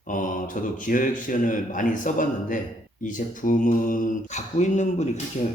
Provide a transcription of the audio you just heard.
저도 기어액션을 많이 써봤는데 이 제품은 갖고 있는 분이 그렇게